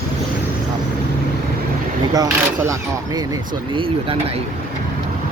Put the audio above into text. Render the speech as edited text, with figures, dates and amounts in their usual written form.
ครับ นี่ก็เอาสลักออกนี่ส่วนนี้อยู่ด้านในอยู่